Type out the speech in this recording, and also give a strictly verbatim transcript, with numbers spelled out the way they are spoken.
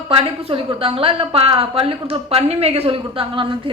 படிப்பு சொல்லி கொடுத்தாங்களா, இல்லை ப பள்ளிக்கூடத்தில் பன்னி மேய்க்க சொல்லி கொடுத்தாங்களான்னு.